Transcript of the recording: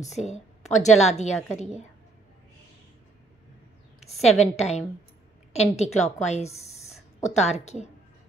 से और जला दिया करिए 7 time anti clockwise उतार के।